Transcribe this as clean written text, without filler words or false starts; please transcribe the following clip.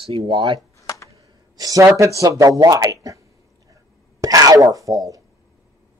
See why? Serpents of the Light. Powerful.